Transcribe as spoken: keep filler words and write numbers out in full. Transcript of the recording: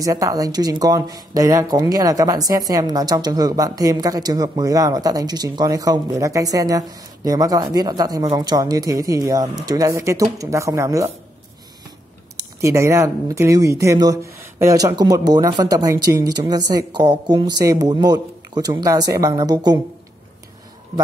Sẽ tạo thành chu trình con. Đấy là có nghĩa là các bạn xét xem là trong trường hợp bạn thêm các cái trường hợp mới vào nó tạo thành chu trình con hay không. Đấy là cách xét nhá. Nếu mà các bạn viết nó tạo thành một vòng tròn như thế thì uh, chúng ta sẽ kết thúc, chúng ta không làm nữa. Thì đấy là cái lưu ý thêm thôi. Bây giờ chọn cung một bốn là phân tập hành trình thì chúng ta sẽ có cung C bốn một của chúng ta sẽ bằng là vô cùng.